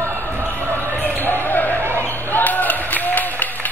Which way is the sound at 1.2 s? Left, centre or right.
Left.